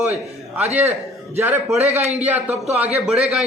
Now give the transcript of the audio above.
હોય. આજે જ્યારે પઢેગા ઇન્ડિયા તબ તો આગે બઢેગા.